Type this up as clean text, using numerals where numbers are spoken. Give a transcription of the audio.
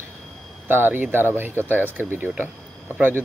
তারই ধারাবাহিকতায় আজকের ভিডিওটা। আপনারা যদি